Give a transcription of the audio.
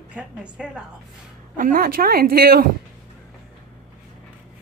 Cutting his head off. I'm not trying to.